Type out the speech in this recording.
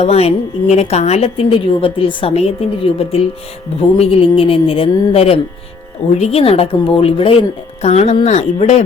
ഭഗവാൻ ഇങ്ങനെ കാലത്തിന്റെ രൂപത്തിൽ, സമയത്തിന്റെ രൂപത്തിൽ ഭൂമിയിൽ ഇങ്ങനെ നിരന്തരം ഒഴുകി നടക്കുമ്പോൾ ഇവിടെ കാണുന്ന, ഇവിടെ